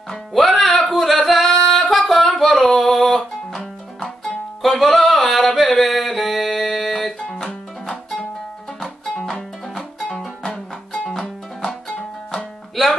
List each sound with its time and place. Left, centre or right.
0.3 s music: centre
0.9 s singing: centre
2.3 s music: centre
9.0 s music: centre
12.3 s music: centre